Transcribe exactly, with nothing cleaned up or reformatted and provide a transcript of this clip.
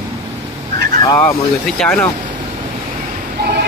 À, mọi người thấy trái không?